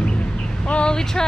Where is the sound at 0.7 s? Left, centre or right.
Left.